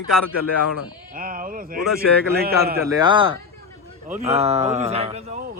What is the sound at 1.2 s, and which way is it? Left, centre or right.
Speech, right.